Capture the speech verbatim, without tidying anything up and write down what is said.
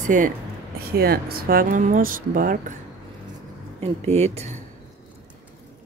See here sphagnum moss, bark and peat.